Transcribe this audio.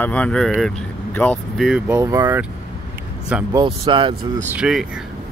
500 Gulfview Boulevard. It's on both sides of the street.